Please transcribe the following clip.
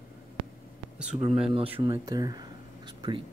The Superman mushroom right there. Looks pretty